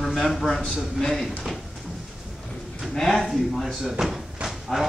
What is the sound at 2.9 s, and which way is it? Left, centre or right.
Speech, centre.